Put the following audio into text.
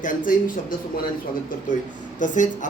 त्यांचंही मी शब्दसुमनाने स्वागत करतोय. तसेच.